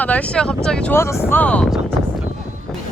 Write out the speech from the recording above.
날씨가 갑자기 좋아졌어.